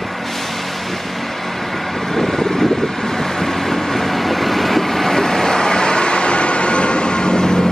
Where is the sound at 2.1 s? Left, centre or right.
Centre.